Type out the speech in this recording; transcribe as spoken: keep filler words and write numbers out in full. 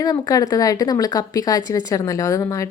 നമുക്ക് അടുത്തതായിട്ട് നമ്മൾ കപ്പി കാച്ചി വെച്ചിരുന്നല്ലോ, അത് നന്നായിട്ട്.